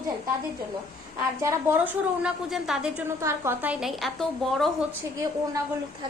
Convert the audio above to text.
তাদের জন্য। আর যারা বড় সড়ো ওড়না খুঁজেন তাদের জন্য তো আর কথাই নাই। এত বড় হচ্ছে গিয়ে ওড়নাগুলো।